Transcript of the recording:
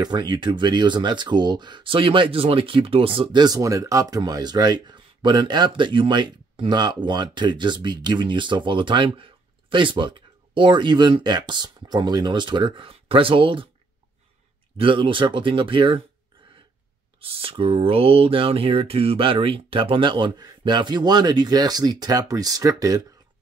Different YouTube videos, and that's cool. So you might just want to keep this one at optimized, right? But an app that you might not want to just be giving you stuff all the time, Facebook, or even X, formerly known as Twitter. Press hold, do that little circle thing up here, scroll down here to battery, tap on that one. Now, if you wanted, you could actually tap restricted.